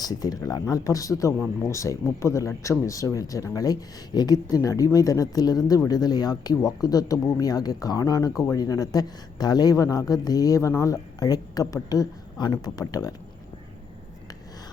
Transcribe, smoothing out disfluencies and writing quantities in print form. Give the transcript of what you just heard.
வாசித்தீர்களானால் பரிசுத்தவான் மோசே 30 லட்சம் இஸ்ரவேல் ஜனங்களை எகிப்தின் அடிமைத்தனத்திலிருந்து விடுதலையாக்கி வாக்குத்தத்த பூமியாக கானானுக்கு வழிநடத்த தலைவனாக தேவனால் அழைக்கப்பட்டு அனுப்பப்பட்டவர்.